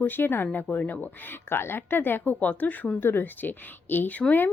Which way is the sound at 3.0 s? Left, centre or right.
Left.